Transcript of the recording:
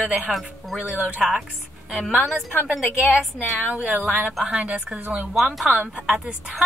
They have really low tax. And Mama's pumping the gas now. We got a line up behind us because there's only one pump at this